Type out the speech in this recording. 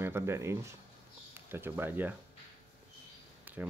Meter dan inch. Kita coba aja. Saya